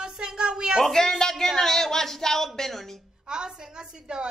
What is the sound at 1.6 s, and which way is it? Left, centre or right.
Music, centre.